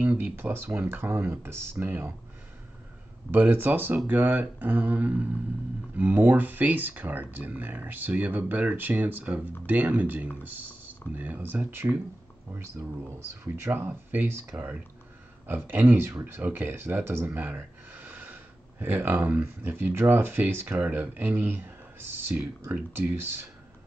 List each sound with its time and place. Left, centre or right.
0.0 s speech: right
0.4 s speech: right
3.3 s speech: right
11.7 s speech: right
13.2 s speech: right
13.7 s speech: right
15.4 s speech: right